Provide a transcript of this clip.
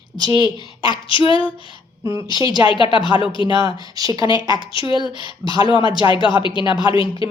যে অ্যাকচুয়াল সেই জায়গাটা ভালো কি না, সেখানে অ্যাকচুয়াল ভালো আমার জায়গা হবে কি না, ভালো।